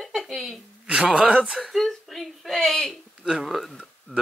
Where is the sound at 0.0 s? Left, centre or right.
Centre.